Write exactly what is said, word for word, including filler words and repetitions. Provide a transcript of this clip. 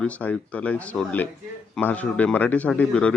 Police आयुक्तालय सोडले. Maharashtra today मराठीसाठी ब्युरो.